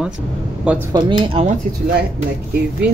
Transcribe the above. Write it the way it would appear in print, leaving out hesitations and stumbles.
But for me, I want it to lie like a V.